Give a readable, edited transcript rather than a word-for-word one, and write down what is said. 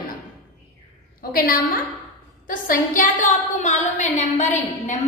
Okay ना अम्मा? तो संख्या तो आपको मालूम है, नंबरिंग।